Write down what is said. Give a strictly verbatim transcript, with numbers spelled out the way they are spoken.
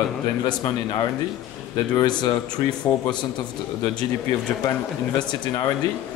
The investment in R and D, that there is uh, three four percent of the, the G D P of Japan invested in R and D.